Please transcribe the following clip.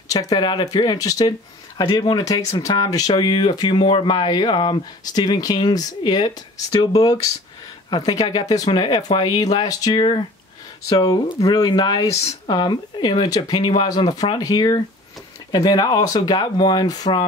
Check that out if you're interested. I did want to take some time to show you a few more of my Stephen King's It Steelbooks. I think I got this one at FYE last year. So really nice image of Pennywise on the front here. And then I also got one from